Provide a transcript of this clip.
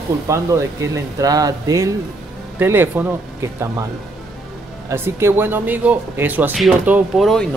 Culpando de que es la entrada del teléfono que está malo. Así que bueno, amigos, eso ha sido todo por hoy.